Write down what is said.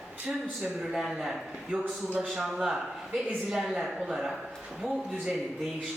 Tüm sömürülenler, yoksullaşanlar ve ezilenler olarak bu düzeni değiştirmek.